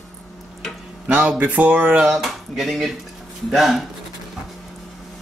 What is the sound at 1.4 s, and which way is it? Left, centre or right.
Speech, right.